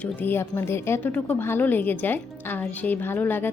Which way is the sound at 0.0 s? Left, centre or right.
Left.